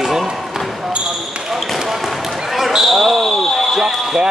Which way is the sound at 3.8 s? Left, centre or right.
Centre.